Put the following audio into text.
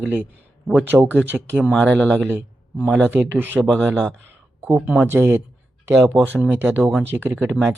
व चौके छक्के मारायला लागले. मला ते दृश्य बघायला खूप मजा येत. तेव्हापासून मी त्या दोघांची क्रिकेट मॅच.